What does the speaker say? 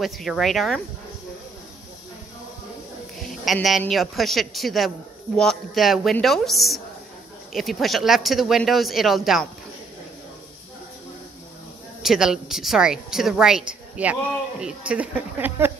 With your right arm. And then you'll push it to the windows. If you push it left to the windows, it'll dump. To the right. Yeah. To the.